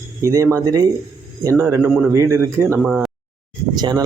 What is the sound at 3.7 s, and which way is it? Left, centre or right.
Speech, centre.